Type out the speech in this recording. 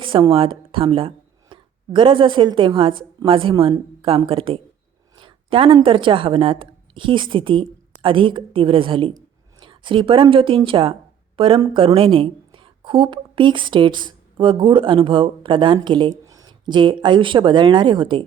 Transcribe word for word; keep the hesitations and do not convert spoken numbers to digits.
संवाद थांबला. गरज असेल तेव्हाच माझे मन काम करते. त्यानंतरच्या हवनात ही स्थिती अधिक तीव्र झाली. श्री परमज्योतींच्या परम करुणेने खूप पीक स्टेट्स व गूढ अनुभव प्रदान केले, जे आयुष्य बदलणारे होते.